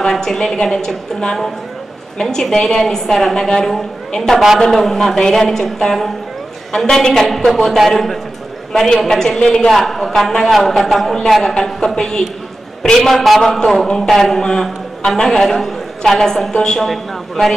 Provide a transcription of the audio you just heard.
వారి చెల్లెలుగా నేను చెప్తున్నాను. మంచి ధైర్యాన్ని ఇస్తారు అన్నగారు. ఎంత బాధలో ఉన్నా ధైర్యాన్ని చెప్తారు, అందరినీ కలుపుకోపోతారు. మరి ఒక చెల్లెలిగా, ఒక అన్నగా, ఒక తమ్ముళ్ళాగా కలుపుకపోయి ప్రేమ భావంతో ఉంటారు మా అన్నగారు. చాలా సంతోషం. మరి.